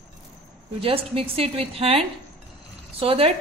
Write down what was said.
You just mix it with hand so that